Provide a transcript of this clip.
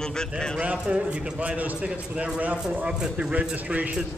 That raffle, you can buy those tickets for that raffle up at the registration.